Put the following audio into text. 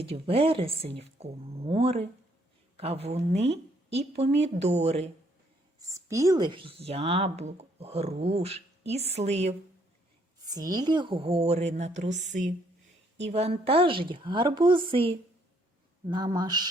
Вересень в комори кавуни і помідори, спілих яблук, груш і слив, цілі гори натрусив і вантажить гарбузи на машину.